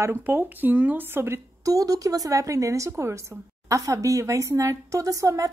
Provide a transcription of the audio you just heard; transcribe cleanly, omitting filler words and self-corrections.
Um pouquinho sobre tudo o que você vai aprender neste curso. A Fabi vai ensinar toda a sua